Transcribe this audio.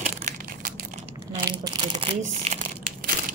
950 rupees.